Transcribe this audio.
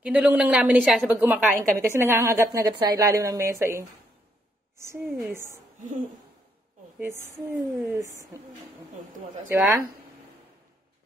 Kinulong lang namin ni Shasha pag kumakain kami kasi nangangagat-ngagat sa ilalim ng mesa eh. Sis. Sis. Di ba?